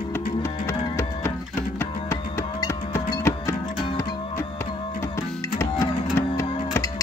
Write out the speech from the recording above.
(no speech)